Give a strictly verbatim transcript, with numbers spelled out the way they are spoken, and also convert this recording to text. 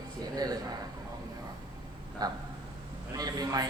เสียงได้เลย ครับ อันนี้จะเป็นไมค์